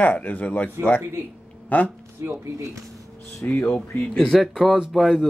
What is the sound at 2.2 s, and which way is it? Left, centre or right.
Speech, right.